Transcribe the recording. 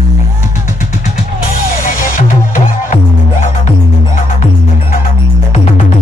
(no speech)